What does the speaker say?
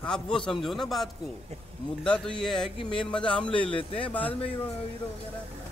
आप वो समझो ना बात को। मुद्दा तो ये है कि मेन मजा हम ले लेते हैं, बाद में हीरो हीरो वगैरह।